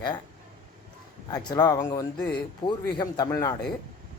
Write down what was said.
ஆக்சுவலாக அவங்க வந்து பூர்வீகம் தமிழ்நாடு.